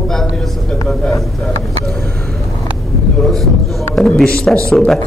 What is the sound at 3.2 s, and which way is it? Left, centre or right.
Speech, centre.